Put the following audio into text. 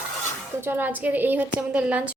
তো চলো, আজকের এই হচ্ছে আমাদের লাঞ্চ।